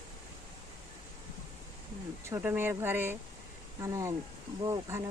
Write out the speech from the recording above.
ছোটো মেয়ের ঘরে মানে বউ ওখানে।